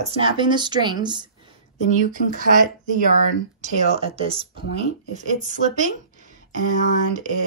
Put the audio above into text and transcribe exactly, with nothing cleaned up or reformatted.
Snapping the strings, then you can cut the yarn tail at this point if it's slipping and it